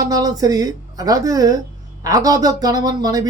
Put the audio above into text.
இருந்தாலும் சரி, அதாவது ஆகாத கணவன் மனைவி.